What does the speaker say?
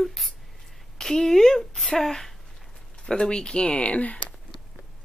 Cute for the weekend.